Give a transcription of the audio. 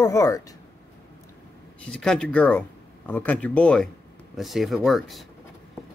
Heart. She's a country girl. I'm a country boy. Let's see if it works.